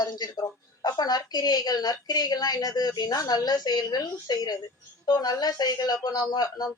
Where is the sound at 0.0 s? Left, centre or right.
Left.